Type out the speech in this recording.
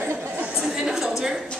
It's an ND filter.